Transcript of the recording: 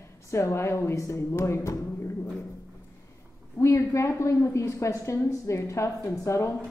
So I always say lawyer, lawyer, lawyer. We are grappling with these questions. They're tough and subtle.